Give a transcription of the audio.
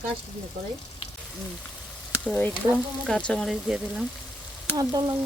তো এই তো কাঁচামরিচ দিয়ে দিলাম। আর।